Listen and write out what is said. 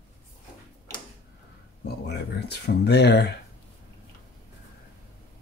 Well, whatever. It's from there.